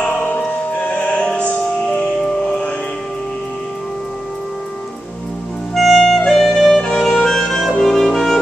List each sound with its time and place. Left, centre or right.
0.0 s music: left
5.8 s clarinet: centre
7.8 s music: centre